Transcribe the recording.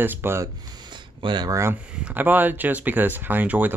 But whatever. I bought it just because I enjoy the